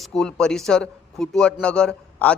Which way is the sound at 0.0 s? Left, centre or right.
Centre.